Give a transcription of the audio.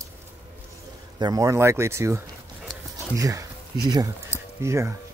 They're more than likely to, yeah.